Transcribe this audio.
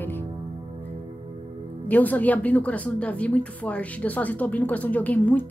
Deus ali abrindo o coração de Davi muito forte. Deus fala assim, estou abrindo o coração de alguém muito.